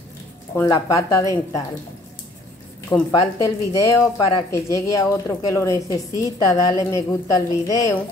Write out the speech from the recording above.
Con la pasta dental. Comparte el video para que llegue a otro que lo necesita. Dale me gusta al video.